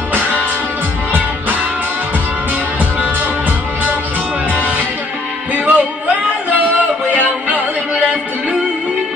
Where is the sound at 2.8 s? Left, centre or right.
Right.